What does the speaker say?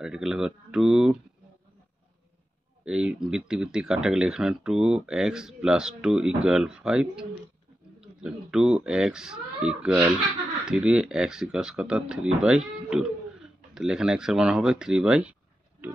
আর এটাকে লেখো টু, এই বৃত্তি বৃত্তি কাটা গেলে এখানে two x plus two equal five, two x equal three, x equals কত? 3/2। তাহলে এখানে এক্সের মান হবে 3/2।